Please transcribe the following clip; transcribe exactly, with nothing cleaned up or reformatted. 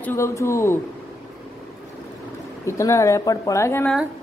કહું છું, इतना रैपट पड़ा क्या ना।